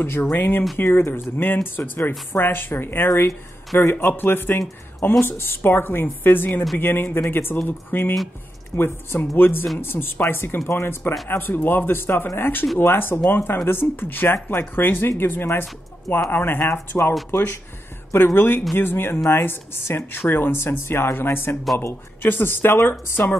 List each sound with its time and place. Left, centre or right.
0.0 s speech: left